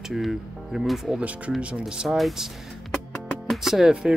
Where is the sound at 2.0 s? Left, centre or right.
Centre.